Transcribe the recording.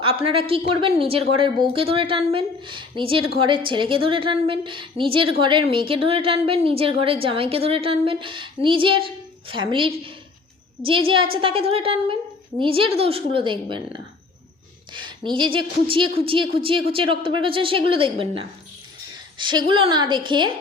আপনারা কি করবেন? নিজের ঘরের বউকে ধরে টানবেন, নিজের ঘরের ছেলেকে ধরে টানবেন, নিজের ঘরের মেয়েকে ধরে টানবেন, নিজের ঘরের জামাইকে ধরে টানবেন, নিজের ফ্যামিলির যে যে আছে তাকে ধরে টানবেন। নিজের দোষগুলো দেখবেন না। নিজে যে খুঁচিয়ে খুঁচিয়ে খুঁচিয়ে খুঁচিয়ে রক্ত বের করছেন সেগুলো দেখবেন না। সেগুলো না দেখে।